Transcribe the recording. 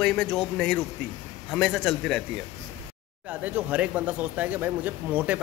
Dubai में job नहीं रुकती, हमेशा चलती रहती है। आते हैं जो हर एक बंदा सोचता है कि भाई मुझे मोटे।